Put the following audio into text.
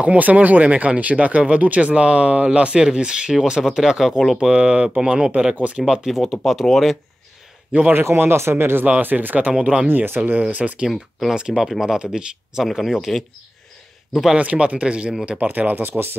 Acum o să mă înjure mecanicii, dacă vă duceți la service și o să vă treacă acolo pe manoperă că o schimbat pivotul 4 ore, eu v-aș recomanda să mergeți la service, că atât m-a durat mie să-l schimb când l-am schimbat prima dată, deci înseamnă că nu e ok. După aia l-am schimbat în 30 de minute, partea altă, am scos.